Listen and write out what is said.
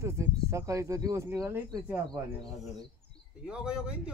सकाळी तो दिवस निघाला इथं चहा पाण्याला हजर आहे. योगा योगा.